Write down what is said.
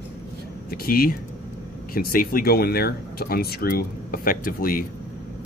The key can safely go in there to unscrew effectively.